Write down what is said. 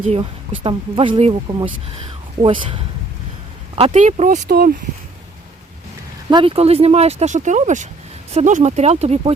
Якусь там важливу комусь. Ось. А ти просто, навіть коли знімаєш те, що ти робиш, все одно ж матеріал тобі потім.